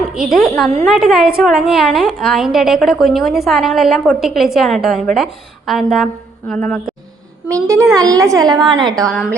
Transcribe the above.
ഇത് നന്നായിട്ട് തഴച്ച് വളഞ്ഞതാണ്. അതിന്റെ ഇടയിൽ കൂടെ കുഞ്ഞു കുഞ്ഞു സാധനങ്ങളെല്ലാം പൊട്ടിക്കിളിച്ചാണ് കേട്ടോ. ഇവിടെ എന്താ നമുക്ക് മിൻറ്റിന് നല്ല ചിലവാണ് കേട്ടോ. നമ്മൾ.